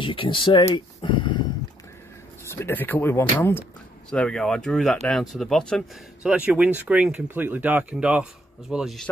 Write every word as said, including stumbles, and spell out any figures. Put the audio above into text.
As you can see, it's a bit difficult with one hand. So there we go, I drew that down to the bottom. So that's your windscreen completely darkened off, as well as your